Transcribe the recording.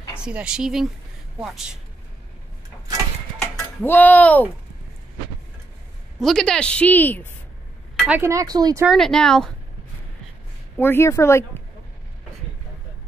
See that sheaving? Watch. Whoa! Look at that sheave. I can actually turn it now. We're here for like...